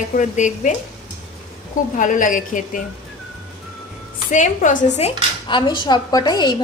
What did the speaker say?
করে দেখবেন, খুব ভালো লাগে খেতে। সেম প্রসেসে আমি সব কটাই এইভাবে।